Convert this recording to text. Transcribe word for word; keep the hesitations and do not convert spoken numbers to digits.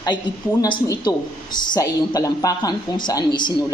Ay ipunas mo ito sa iyong talampakan kung saan mo isinulat.